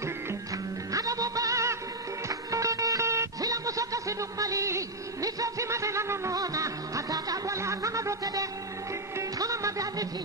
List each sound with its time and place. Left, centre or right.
0.9 s music: right